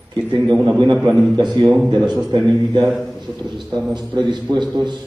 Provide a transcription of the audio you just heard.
Que tenga una buena planificación de la sostenibilidad. Nosotros estamos predispuestos.